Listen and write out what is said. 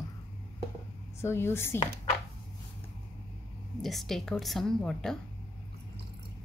So you see, just take out some water.